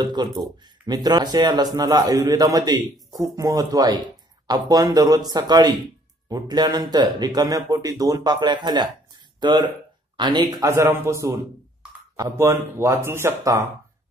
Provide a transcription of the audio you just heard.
करतो. मित्र, अशा या लसणाला आयुर्वेदामध्ये खूप महत्व आहे. आपण दररोज सकाळी उठल्यानंतर रिकाम्या पोटी 2 पाकळ्या खाल्या तर अनेक आजारांपासून आपण वाचू शकता.